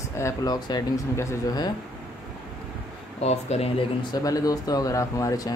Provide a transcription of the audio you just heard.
App lock settings हम कैसे जो है ऑफ़ करें। लेकिन उससे पहले दोस्तों, अगर आप हमारे चैनल।